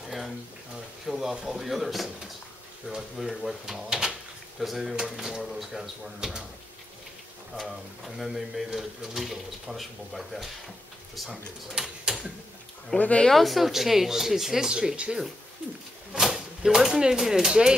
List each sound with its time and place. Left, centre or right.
1.0 s speech: centre
7.6 s speech: centre
12.9 s speech: centre
13.3 s speech: centre